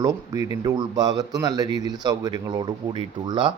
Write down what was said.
വീടിന്റെ ഉൾഭാഗത്ത് നല്ല രീതിയിൽ സൗകര്യങ്ങളോട് കൂടിയിട്ടുള്ള.